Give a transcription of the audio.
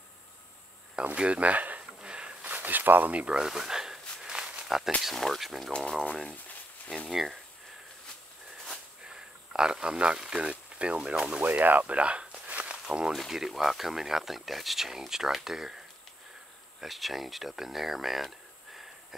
I'm good, Matt. Just follow me, brother, but I think some work's been going on in here. I'm not going to film it on the way out, but I wanted to get it while I come in here. I think that's changed right there. That's changed up in there, man.